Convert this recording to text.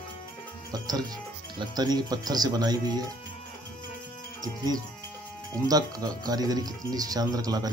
पत्थर लगता नहीं कि पत्थर से बनाई हुई है। कितनी उम्दा कारीगरी, कितनी शानदार कलाकारी।